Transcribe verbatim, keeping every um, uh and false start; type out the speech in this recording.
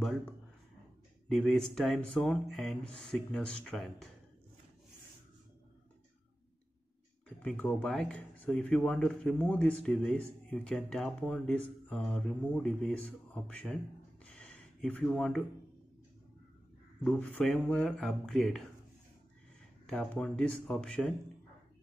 Bulb, device time zone and signal strength. Let me go back. So if you want to remove this device, you can tap on this uh, remove device option. If you want to do firmware upgrade, tap on this option.